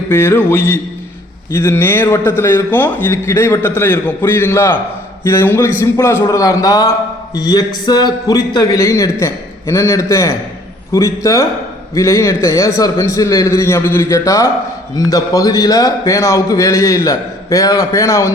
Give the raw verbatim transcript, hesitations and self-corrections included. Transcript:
பேர் ஒய். இது நேர் வட்டத்தில் இருக்கும், இது கிடை வட்டத்தில் இருக்கும். புரியுதுங்களா? இதை உங்களுக்கு சிம்பிளாக சொல்கிறதா இருந்தால் எக்ஸை குறித்த விலைன்னு எடுத்தேன். என்னென்னு எடுத்தேன்? குறித்த விலைன்னு எடுத்தேன். ஏன் சார் பென்சிலில் எழுதுறீங்க அப்படின்னு சொல்லி கேட்டால், இந்த பகுதியில் பேனாவுக்கு வேலையே இல்லை. பேனா பேனா வந்து.